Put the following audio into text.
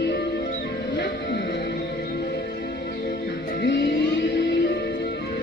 8, 3.